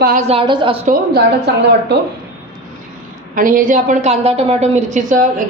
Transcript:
पहा, जाडच असतो, जाडच चांगला वाटतो. आणि हे जे आपण कांदा, टोमॅटो, मिरचीचं.